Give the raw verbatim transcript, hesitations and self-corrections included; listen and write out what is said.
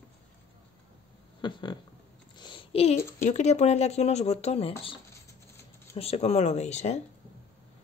Y yo quería ponerle aquí unos botones. No sé cómo lo veis, ¿eh?